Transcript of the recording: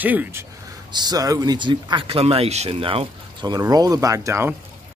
Huge. So we need to do acclimation now. So I'm going to roll the bag down.